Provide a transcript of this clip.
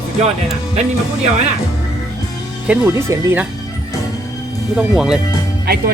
สุดยอดเลยนะแล้วมีมาคู่เดียวนะ Kenwood นี่เสียงดีนะ ไม่ต้องห่วงเลย ไอตัว